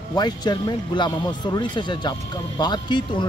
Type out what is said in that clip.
Vice chairman गुलाम मोहम्मद सरूरी से जब बात की तो उन्होंने।